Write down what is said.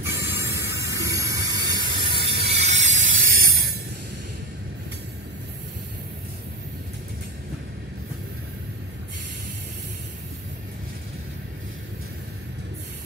(no speech)